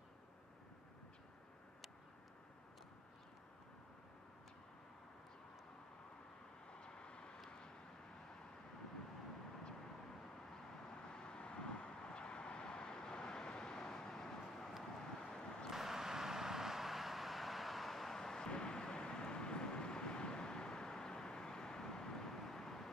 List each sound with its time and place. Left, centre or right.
6.8 s vehicle: left
10.9 s vehicle: left
15.7 s vehicle: centre